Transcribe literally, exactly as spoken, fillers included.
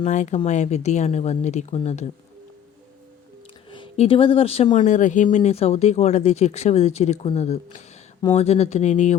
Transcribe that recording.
നിർണായകമായ വിധിയാണ് വന്നിരിക്കുന്നത്. ഇരുപത് വർഷമാണ് റഹീമിന് സൗദി കോടതി ശിക്ഷ വിധിച്ചിരിക്കുന്നത്. മോചനത്തിന് ഇനിയും.